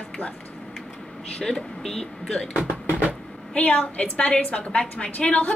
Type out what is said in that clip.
Left. Should be good. Hey y'all, it's Butters. Welcome back to my channel.